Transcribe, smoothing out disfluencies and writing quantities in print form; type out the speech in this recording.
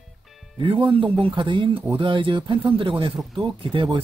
일권 동봉 카드인 오드아이즈 팬텀 드래곤의 수록도 기대해볼